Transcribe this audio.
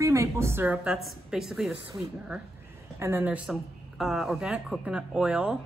Maple syrup, that's basically the sweetener. And then there's some organic coconut oil.